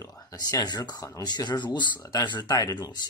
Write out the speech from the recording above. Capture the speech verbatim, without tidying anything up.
那现实可能确实如此，但是带着这种。